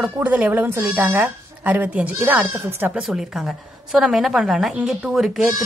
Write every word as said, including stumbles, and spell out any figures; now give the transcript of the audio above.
கூடுதல் எவ்வளவுன்னு சொல்லிட்டாங்க, அறுபத்தி அஞ்சு. இதான் அடுத்த ஃபுல் ஸ்டாப்ல சொல்லியிருக்காங்க. ஸோ நம்ம என்ன பண்ணலாம்னா இங்கே டூ இருக்கு.